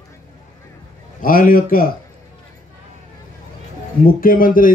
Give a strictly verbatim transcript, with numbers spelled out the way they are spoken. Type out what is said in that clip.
ఆయన యొక్క ముఖ్యమంత్రి.